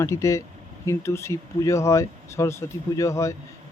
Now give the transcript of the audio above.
মাটিতে কিন্তু শিব পুজো হয়, সরস্বতী পুজো হয়।